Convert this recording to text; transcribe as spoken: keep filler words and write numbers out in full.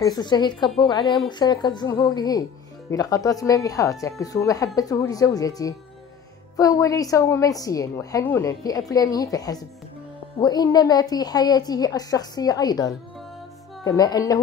يحرص شاهد كابور على مشاركة جمهوره بلقطات مرحة تعكس محبته لزوجته، فهو ليس رومانسيا وحنونا في أفلامه فحسب، وإنما في حياته الشخصية أيضا، كما أنه.